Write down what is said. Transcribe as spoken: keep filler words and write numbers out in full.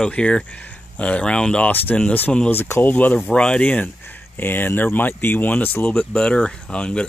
Here uh, around Austin. This one was a cold weather variety, and, and there might be one that's a little bit better. I'm gonna